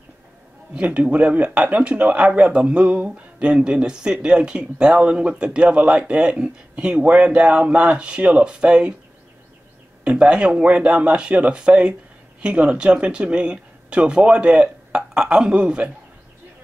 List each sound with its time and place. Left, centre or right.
0.7 s a man's voice: right
10.0 s speech: centre